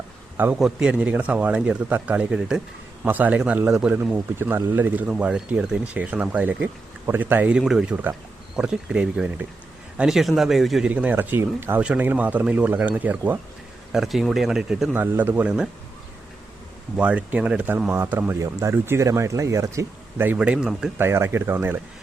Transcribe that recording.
അപ്പോൾ കൊത്തി അരിഞ്ഞിരിക്കുന്ന സവാളയും ചേർത്ത് തക്കാളിയൊക്കെ ഇട്ടിട്ട് മസാലയൊക്കെ നല്ലതുപോലെ ഒന്ന് മൂപ്പിച്ച് നല്ല രീതിയിലൊന്ന് വഴറ്റിയെടുത്തതിന് ശേഷം നമുക്കതിലേക്ക് കുറച്ച് തൈരും കൂടി ഒഴിച്ചു കൊടുക്കാം, കുറച്ച് ഗ്രേവിക്ക് വേണ്ടിയിട്ട്. അതിനുശേഷം എന്താ വേവിച്ച് വെച്ചിരിക്കുന്ന ഇറച്ചിയും ആവശ്യമുണ്ടെങ്കിൽ മാത്രമേ ഉരുളക്കിഴങ്ങ് ചേർക്കുക. ഇറച്ചിയും കൂടി അങ്ങോട്ട് ഇട്ടിട്ട് നല്ലതുപോലെ ഒന്ന് വഴറ്റി അങ്ങോട്ട് എടുത്താൽ മാത്രം മതിയാവും. ദാ രുചികരമായിട്ടുള്ള ഇറച്ചി ദാ ഇവിടെയും നമുക്ക് തയ്യാറാക്കി എടുക്കാവുന്നതാണ്.